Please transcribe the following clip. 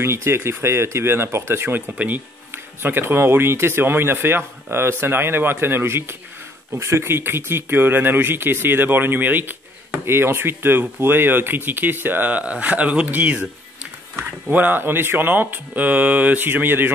L'unité avec les frais TVA d'importation et compagnie. 180 € l'unité, c'est vraiment une affaire. Ça n'a rien à voir avec l'analogique. Donc ceux qui critiquent l'analogique, essayez d'abord le numérique et ensuite vous pourrez critiquer à votre guise. Voilà, on est sur Nantes. Si jamais il y a des gens